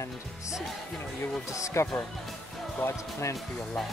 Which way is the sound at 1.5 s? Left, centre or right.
Left.